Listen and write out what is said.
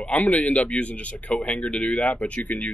I'm going to end up using just a coat hanger to do that, but you can use